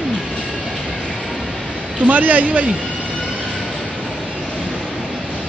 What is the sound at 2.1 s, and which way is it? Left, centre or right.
Speech, right.